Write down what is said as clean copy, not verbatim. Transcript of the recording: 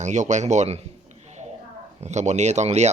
ยกไว้ข้างบน ข้างบนนี้ต้องเรียบ